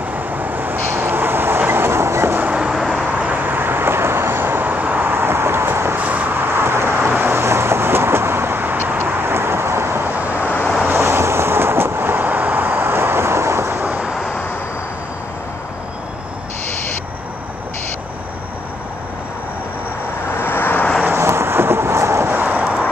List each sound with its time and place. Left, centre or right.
0.1 s vehicle: right
0.8 s vehicle: right
1.7 s train: right
3.1 s vehicle: right
5.0 s vehicle: right
5.9 s vehicle: right
6.5 s vehicle: right
7.1 s vehicle: right
10.1 s vehicle: right
10.9 s vehicle: right
20.3 s vehicle: left
21.1 s vehicle: right
22.6 s vehicle: right